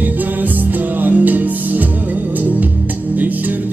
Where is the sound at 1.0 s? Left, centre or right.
Right.